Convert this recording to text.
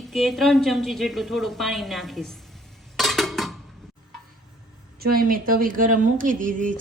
કે 3 ચમચી જેટલું થોડું પાણી નાખીશ. જો અહીં મેં તવી ગરમ મૂકી દીધી.